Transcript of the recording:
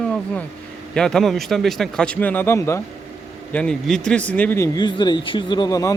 Ya tamam 3'ten 5'ten kaçmayan adam da yani litresi ne bileyim 100 lira 200 lira olan.